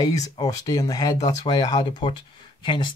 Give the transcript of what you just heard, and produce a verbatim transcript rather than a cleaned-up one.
Or stay on the head. That's why I had to put kind of